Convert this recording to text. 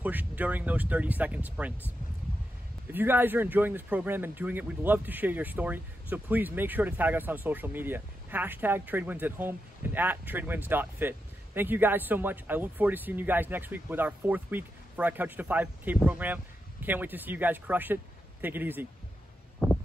Push during those 30-second sprints. If you guys are enjoying this program and doing it, we'd love to share your story, so please make sure to tag us on social media. Hashtag TradeWinds at home and at tradewinds.fit. Thank you guys so much. I look forward to seeing you guys next week with our fourth week for our Couch to 5K program. Can't wait to see you guys crush it. Take it easy.